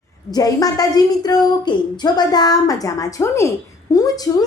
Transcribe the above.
જય માતાજી મિત્રો, કેમ છો બધા? મજામાં છો ને? હું છું.